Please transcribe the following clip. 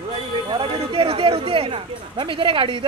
Nora जी रुकिए रुकिए रुकिए मैम, इधर है गाड़ी, इधर।